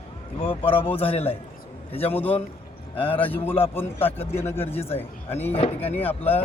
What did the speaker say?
की बाबा पराभव झालेला आहे, त्याच्यामधून राजूभाऊला आपण ताकद देणं गरजेचं आहे आणि या ठिकाणी आपला.